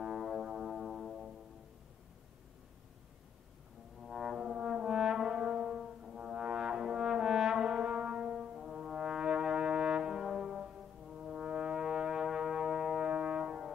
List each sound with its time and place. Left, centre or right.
0.0 s music: centre
4.0 s brass instrument: centre
10.4 s music: centre
11.2 s brass instrument: centre